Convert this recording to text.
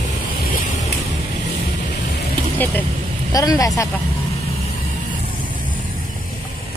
Situ. Turun, Mbak, siapa?